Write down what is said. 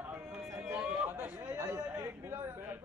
आदर्श।